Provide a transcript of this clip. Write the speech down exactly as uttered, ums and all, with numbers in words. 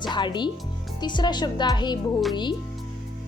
झाडी. तिसरा शब्द आहे भोळी.